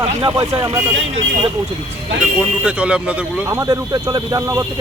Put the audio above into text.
বিনা পয়সায় আমরা তাদেরকে স্কুলে পৌঁছে দিচ্ছি। এটা কোন রুটে চলে আপনাদেরগুলো? আমাদের রুটে চলে বিধাননগর থেকে।